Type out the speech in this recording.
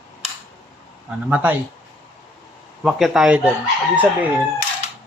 Ah, namatay. Umakyat tayo doon. Ibig sabihin,